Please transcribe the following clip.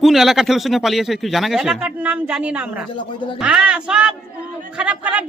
কোন এলাকার ছেলের সঙ্গে পালিয়েছে একটু জানা গেছে? এলাকার নাম জানি না আমরা। হ্যাঁ, সব খারাপ খারাপ।